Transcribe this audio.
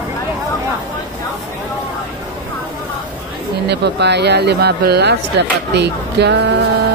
Ini pepaya 15 dapat 3.